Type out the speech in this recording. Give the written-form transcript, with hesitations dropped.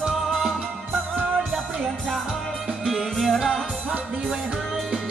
บังเอิญอย่าเปลี่ยนใจ ที่มีรักพักดีไว้ให้